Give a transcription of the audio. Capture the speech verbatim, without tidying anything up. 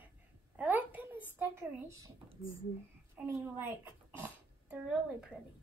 I like them as decorations. Mm-hmm. I mean, like, they're really pretty.